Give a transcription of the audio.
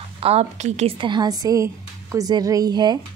आपकी किस तरह से गुज़र रही है?